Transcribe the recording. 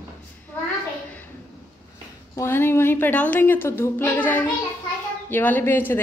वहाँ पे। वहाँ नहीं, वहीं पे डाल देंगे तो धूप लग जाएगी। ये वाले बेच।